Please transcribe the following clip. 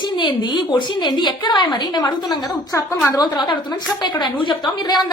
ఏంది, పొడిచింది ఏంది, ఎక్కడ వాయి మరి? మేము అడుగుతున్నాం కదా, ఉచ్చాపం 100 రోజుల తర్వాత అడుగుతున్నాం, చెప్పు ఎక్కడ? నువ్వు చెప్తావు, మీరు రేవంత్.